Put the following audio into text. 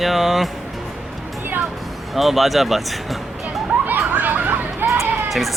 안녕. 어, 맞아, 맞아. 재밌었어.